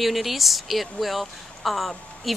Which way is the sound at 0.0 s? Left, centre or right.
Centre.